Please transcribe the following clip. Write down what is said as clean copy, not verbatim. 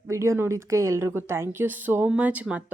Video ನೋಡಿದ್ದಕ್ಕೆ ಎಲ್ರಿಗೂ thank you so much. ಮತ್ತು.